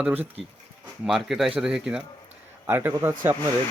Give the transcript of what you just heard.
আমাদের উচিত কি মার্কেটে এসে দেখে কিনা। আরেকটা কথা হচ্ছে আপনাদের।